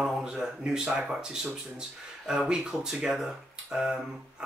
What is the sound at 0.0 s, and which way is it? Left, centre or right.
Speech, centre.